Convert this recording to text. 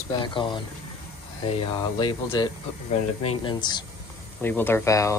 Back on. I labeled it, put preventative maintenance, labeled our valve.